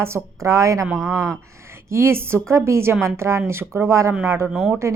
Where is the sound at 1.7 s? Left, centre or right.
Right.